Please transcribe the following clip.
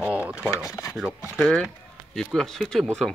좋아요. 이렇게 있고요. 실제 모습.